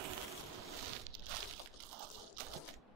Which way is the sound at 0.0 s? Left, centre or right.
Right.